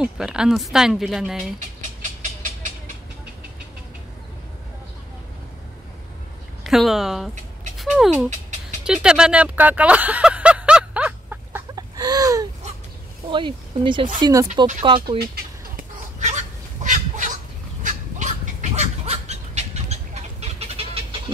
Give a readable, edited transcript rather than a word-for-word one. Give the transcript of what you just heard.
Супер. Ану, стань біля неї. Клас. Фу, чуть тебе не обкакала. Ой, вони зараз всі нас пообкакують.